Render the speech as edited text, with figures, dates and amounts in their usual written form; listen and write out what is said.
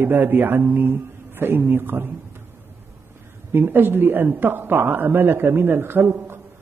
عبادي عني فإني قريب. من أجل أن تقطع أملك من الخلق.